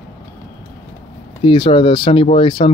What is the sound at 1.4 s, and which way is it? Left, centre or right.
Speech, centre.